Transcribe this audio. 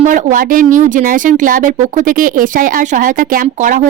ওয়ার্ডের new generation ক্লাবের পক্ষ থেকে এসআইআর সহায়তা ক্যাম্প করা।